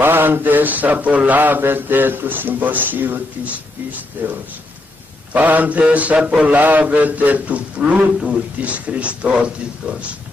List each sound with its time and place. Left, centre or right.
0.0 s speech: right
5.3 s a man's voice: right